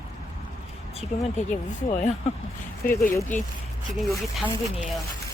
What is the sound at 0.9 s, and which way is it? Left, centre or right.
Speech, left.